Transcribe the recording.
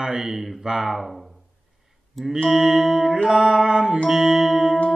Vào mi la mi.